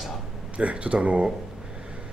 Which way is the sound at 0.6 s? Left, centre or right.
Right.